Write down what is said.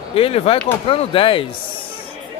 Ele vai comprando 10.